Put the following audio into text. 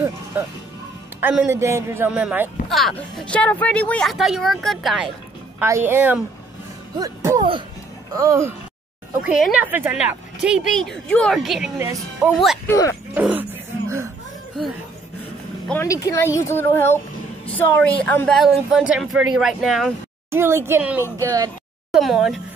I'm in the danger zone, am I? Ah, Shadow Freddy, wait, I thought you were a good guy. I am. Okay, enough is enough. TB, you're getting this, or what? Bonnie, can I use a little help? Sorry, I'm battling Funtime Freddy right now. It's really getting me good. Come on.